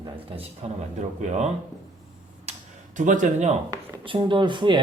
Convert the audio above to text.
일단 10 하나 만들었고요. 두 번째는요. 충돌 후에.